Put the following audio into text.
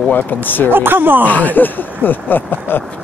Weapon series. Oh, come on!